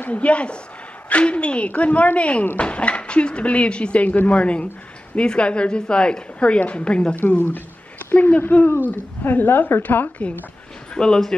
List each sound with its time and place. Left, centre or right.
0.1 s a woman's voice: left
7.2 s speech: left
8.9 s a woman's voice: left
9.8 s speech: left
11.0 s speech: centre